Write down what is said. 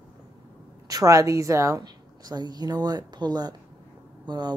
Try these out. It's like, you know what? Pull up.